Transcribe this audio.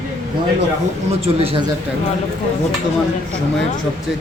9,39,000 টাকা। বর্তমান সময়ের সবচেয়ে।